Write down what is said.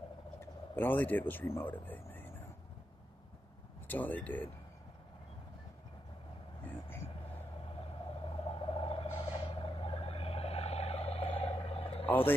But all they did was remotivate me, you know. That's all they did. Yeah. All they